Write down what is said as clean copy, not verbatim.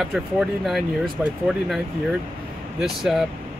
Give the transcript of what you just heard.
After 49 years, by 49th year, this